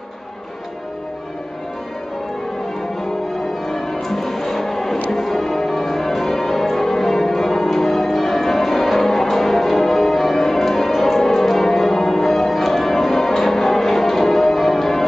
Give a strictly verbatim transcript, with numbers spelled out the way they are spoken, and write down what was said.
(no speech)